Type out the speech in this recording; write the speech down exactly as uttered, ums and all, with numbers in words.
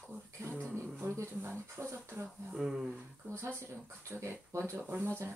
이렇게 하더니 음. 얼굴이 좀 많이 풀어졌더라고요. 음. 그리고 사실은 그쪽에 먼저 얼마 전에.